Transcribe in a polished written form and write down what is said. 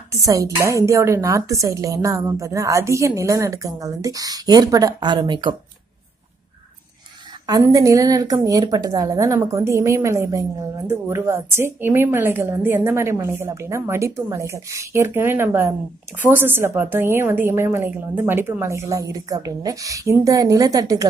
சைடில், இந்தியாவுடைய நார்த் சைடில் என்ன ஆகும்னு பார்த்தீங்கன்னா அதிக நிலநடுக்கங்கள் வந்து ஏற்பட ஆரம்பிக்கும். அந்த நிலநடுக்கம் ஏற்பட்டதால தான் நமக்கு வந்து இமயமலைகள் வந்து உருவாச்சு. இமயமலைகள் வந்து எந்த மாதிரி மலைகள் அப்படின்னா மடிப்பு மலைகள். ஏற்கனவே நம்ம ஃபோர்ஸஸில் பார்த்தோம் ஏன் வந்து இமயமலைகள் வந்து மடிப்பு மலைகளாக இருக்குது அப்படின்னு. இந்த நிலத்தட்டுகள்.